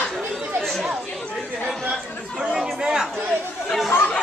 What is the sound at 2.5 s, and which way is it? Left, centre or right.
Chatter, centre.